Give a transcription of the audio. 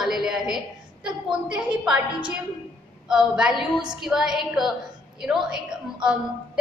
आलेले आहे. तर कोणत्याही पार्टीचे व्हॅल्यूज किंवा एक you know एक.